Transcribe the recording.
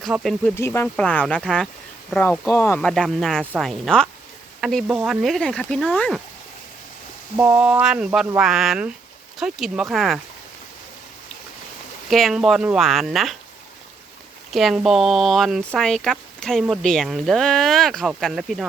เขาเป็นพื้นที่ว่างเปล่านะคะ เราก็มาดำนาใส่เนาะ อันนี้บอนนี่กันค่ะพี่น้อง บอนหวานเคยกินบ่ค่ะ แกงบอนหวานนะ แกงบอนใส่กับไข่มดแดงเด้อเข้ากันนะพี่น้อง